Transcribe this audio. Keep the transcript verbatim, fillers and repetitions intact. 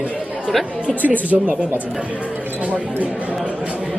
그래? 초치로 지졌나봐, 마지막에.